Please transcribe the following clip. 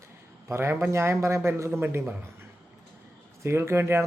പറയുമ്പം ന്യായം പറയുമ്പോൾ എല്ലാവർക്കും വേണ്ടിയും പറയണം. സ്ത്രീകൾക്ക് വേണ്ടിയാണ്.